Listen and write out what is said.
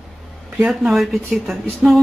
Приятного аппетита и с Новым